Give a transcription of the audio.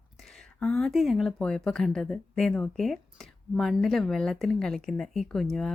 ആദ്യം ഞങ്ങൾ പോയപ്പോൾ കണ്ടത് ദേ നോക്കിയേ, മണ്ണിലും വെള്ളത്തിലും കളിക്കുന്ന ഈ കുഞ്ഞുവാ.